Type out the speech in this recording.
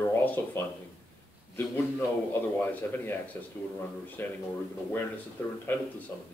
Also funding that wouldn't know otherwise have any access to it or understanding or even awareness that they're entitled to some of